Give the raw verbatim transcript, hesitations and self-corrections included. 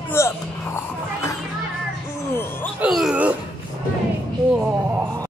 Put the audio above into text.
Oh.